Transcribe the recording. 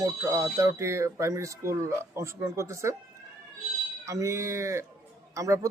মোট 13টি primary school অংশগ্রহণ করতেছে। আমরা।